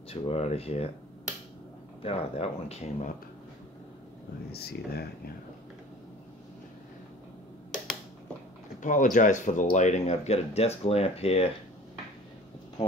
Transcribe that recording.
Two out of here. Ah, that one came up. I didn't see that, yeah. I apologize for the lighting. I've got a desk lamp here.